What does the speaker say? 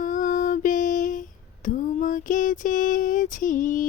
তোমাকে চেয়েছি।